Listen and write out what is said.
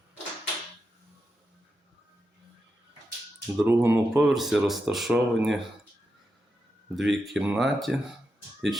В другому поверсі розташовані дві кімнаті і